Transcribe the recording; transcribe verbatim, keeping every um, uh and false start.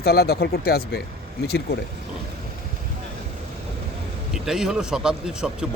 তলা দখল করতে আসবে মিছিল করে। এটাই হলো শতাব্দীর সবচেয়ে।